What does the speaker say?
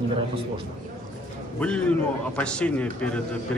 Невероятно сложно. Были ли у него опасения перед